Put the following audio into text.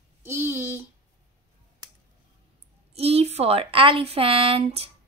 E. E for elephant.